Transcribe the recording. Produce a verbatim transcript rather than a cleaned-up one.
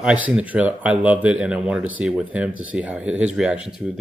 I seen the trailer, I loved it, and I wanted to see it with him to see how his reaction to.